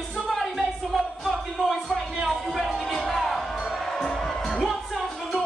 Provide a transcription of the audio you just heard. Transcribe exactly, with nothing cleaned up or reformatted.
Somebody make some motherfucking noise right now if you ready to get loud. One time for.